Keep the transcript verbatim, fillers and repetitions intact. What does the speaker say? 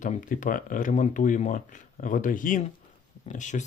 Там, типа, ремонтуємо водогін, щось.